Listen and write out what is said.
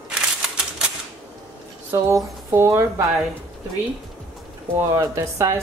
So 4 by 3 for the size.